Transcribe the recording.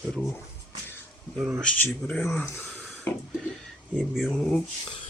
Беру дорожчий прилад і беру.